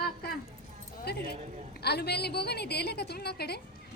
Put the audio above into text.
अक्का, कडे आलू बेलनी बोगणी दिले का तुमनाकडे?